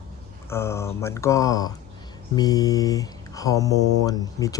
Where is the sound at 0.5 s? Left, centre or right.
Centre.